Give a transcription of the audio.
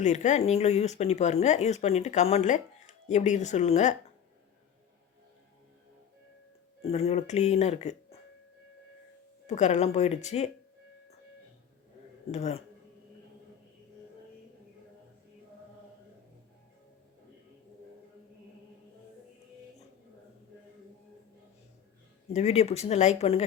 சொல்லியிருக்கேன். நீங்களும் யூஸ் பண்ணி பாருங்கள். யூஸ் பண்ணிவிட்டு கமெண்டில் எப்படி இது சொல்லுங்கள். இந்த இவ்வளோ க்ளீனாக இருக்குது. உப்பு கரெல்லாம் போயிடுச்சு. இந்த வீடியோ பிடிச்சிருந்தா லைக் பண்ணுங்கள்.